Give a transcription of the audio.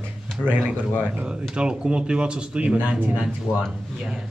Really good work. I ta lokomotiva, co stojí In venku, 1991. Yeah.